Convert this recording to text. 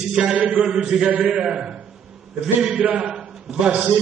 Καλή κόρη ψυχατέρα, Δήμητρα Βασίλη.